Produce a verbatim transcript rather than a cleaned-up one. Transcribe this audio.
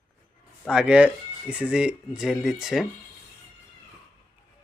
আগে ECG jail দিচ্ছে।